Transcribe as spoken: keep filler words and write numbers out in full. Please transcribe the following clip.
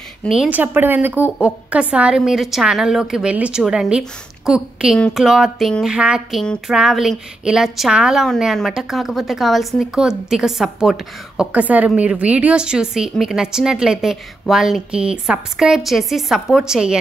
నేను చెప్పడం ఎందుకు, ఒక్కసారి మీరు ఛానల్లోకి వెళ్ళి చూడండి. Cooking, clothing, hacking, travelling ఇలా చాలా ఉన్నాయన్నమాట. కాకపోతే కావాల్సింది కొద్దిగా సపోర్ట్. ఒక్కసారి మీరు వీడియోస్ చూసి మీకు నచ్చినట్లయితే వాళ్ళకి సబ్స్క్రైబ్ చేసి సపోర్ట్ చేయండి.